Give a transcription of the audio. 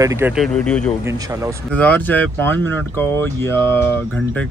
Dedicated video जो होगी इंशाल्लाह उसमें इंतज़ार चाहे 5 मिनट का हो या घंटे।